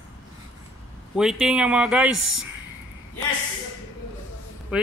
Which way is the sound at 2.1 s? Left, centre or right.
Right.